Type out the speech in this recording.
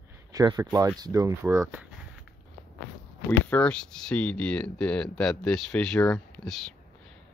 Traffic lights don't work. We first see that this fissure is